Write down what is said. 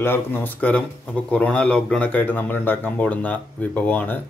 എല്ലാവർക്കും നമസ്കാരം. അപ്പോൾ കൊറോണ ലോക്ക്ഡൗൺ ഒക്കെ ആയിട്ട് നമ്മൾ ഉണ്ടാക്കാൻ പോകുന്ന വിഭവമാണ്.